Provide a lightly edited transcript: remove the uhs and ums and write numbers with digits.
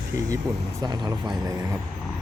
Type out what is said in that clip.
ที่ญี่ปุ่นมาสร้างทางรถไฟเลยนะครับ